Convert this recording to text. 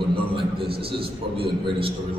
But none like this. This is probably the greatest storyline.